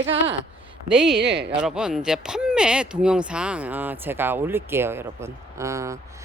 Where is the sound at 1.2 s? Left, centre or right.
Right.